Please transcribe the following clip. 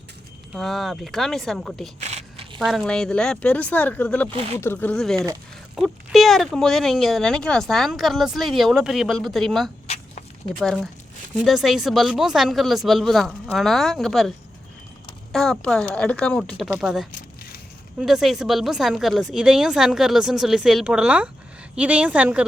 அப்படி காமி சாம் குட்டி பாருங்களேன். இதில் பெருசாக இருக்கிறதுல பூ பூத்து இருக்கிறது வேறு. குட்டியாக இருக்கும்போதே நீங்கள் நினைக்கலாம் சான் கர்லஸில் இது எவ்வளோ பெரிய பல்பு தெரியுமா? இங்கே பாருங்கள், இந்த சைஸு பல்பும் San Carlos bulb தான். ஆனால் இங்கே பாரு, அப்பா எடுக்காமல் விட்டுட்டு பாப்பா அதை. இந்த சைஸ் பல்பும் சான் கர்லஸ், இதையும் சான் கர்லஸ்ன்னு சொல்லி சேல் போடலாம், இதையும் சான்.